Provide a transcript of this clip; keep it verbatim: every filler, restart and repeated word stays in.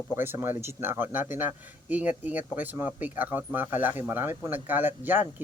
Po kayo sa mga legit na account natin na ingat-ingat po kayo sa mga fake account, mga kalaki. Marami po nagkalat dyan.